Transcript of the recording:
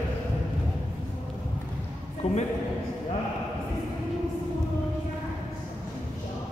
Komm mit. Ja.